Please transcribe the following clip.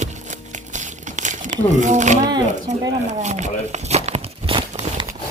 งงมากฉันไปทำอะไร Ole.